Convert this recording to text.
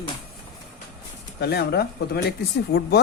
তাহলে আমরা প্রথমে লিখতেছি ফুটবল।